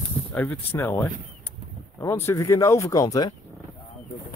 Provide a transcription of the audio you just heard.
Even te snel, hè? Want zit ik in de overkant, hè?